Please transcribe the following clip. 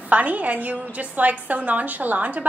Funny, and you just like so nonchalant about.